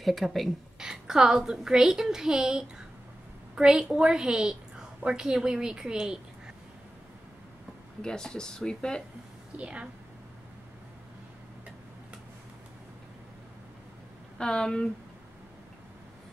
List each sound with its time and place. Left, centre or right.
0.0 s a woman's voice: centre
0.7 s a woman's voice: centre
8.0 s speech: centre
9.6 s a woman's voice: centre
14.4 s speech: centre